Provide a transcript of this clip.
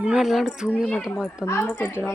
முன்னாடிலாம் தூங்கவே மாட்டோம்பா, இப்போ தான் கொஞ்ச நாள்.